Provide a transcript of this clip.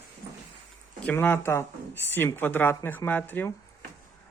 Кімната 7 квадратних метрів.